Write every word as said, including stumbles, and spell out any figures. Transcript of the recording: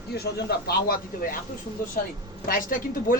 আত্মীয় স্বজনরা বাহবা দিতে হবে, এত সুন্দর শাড়ি। প্রাইসটা কিন্তু বলে।